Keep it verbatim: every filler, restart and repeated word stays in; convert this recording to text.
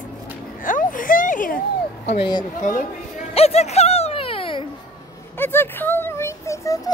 Oh, hey! I'm gonna get color. It's a color! It's a color!